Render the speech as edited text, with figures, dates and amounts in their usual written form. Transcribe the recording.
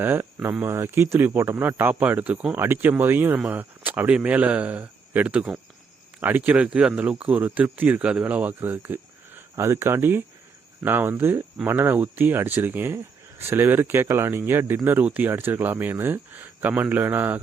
நம்ம கீத்துளி போட்டோம்னா டாப்பாக எடுத்துக்கும். அடிக்கும் போதையும் நம்ம அப்படியே மேலே எடுத்துக்கும். அடிக்கிறதுக்கு அந்தளவுக்கு ஒரு திருப்தி இருக்காது வேலை பார்க்குறதுக்கு. அதுக்காண்டி நான் வந்து மண்ணெண்ணெய் ஊற்றி அடிச்சிருக்கேன். சில பேர் கேட்கலாம், நீங்கள் டின்னர் ஊற்றி அடிச்சிருக்கலாமேன்னு. கமெண்டில் வேணால்.